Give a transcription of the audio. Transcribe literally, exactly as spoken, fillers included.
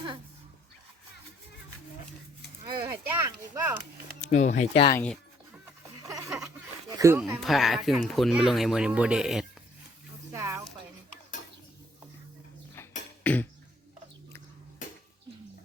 เออให้จ้างอีกเปล่า โอ้ให้จ้างอีก ขึ้นผ้าขึ้นพลมาลงไอ้บ่นี่บ่เดด ลูกสาวข่อยนี่